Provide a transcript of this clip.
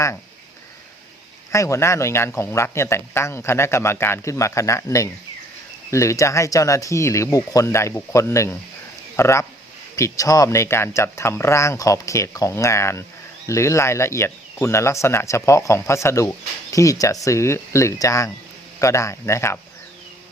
าง ให้หัวหน้าหน่วยงานของรัฐเนี่ยแต่งตั้งคณะกรรมการขึ้นมาคณะหนึ่ง หรือจะให้เจ้าหน้าที่หรือบุคคลใดบุคคลหนึ่ง รับผิดชอบในการจัดทำร่างขอบเขตของงาน หรือรายละเอียดคุณลักษณะเฉพาะของพัสดุที่จะซื้อหรือจ้างก็ได้นะครับ